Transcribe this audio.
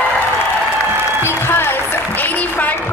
Because 85%